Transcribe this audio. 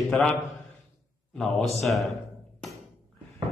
La OS.